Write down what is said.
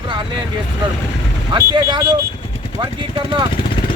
అన్యాయం చేస్తున్నాడు. అంతేకాదు, వర్గీకరణ.